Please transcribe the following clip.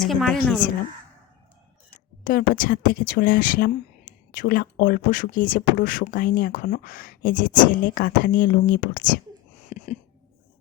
দেখিয়েছিলাম। তো এরপর ছাদ থেকে চলে আসলাম। চুলা অল্প শুকিয়েছে, পুরো শুকায়নি এখনও। এই যে ছেলে কাঁথা নিয়ে লুঙ্গি পড়ছে।